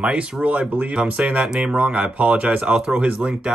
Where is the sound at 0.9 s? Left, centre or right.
Right.